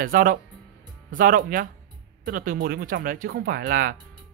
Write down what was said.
Dao động nhá, tức là từ 1 đến 100 đấy, chứ không phải là.